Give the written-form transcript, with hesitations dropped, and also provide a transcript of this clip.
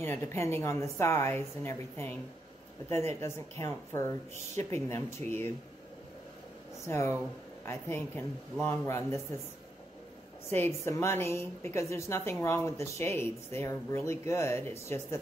You know, depending on the size and everything. But then it doesn't count for shipping them to you. So I think in long run, this has saved some money because there's nothing wrong with the shades. They are really good. It's just that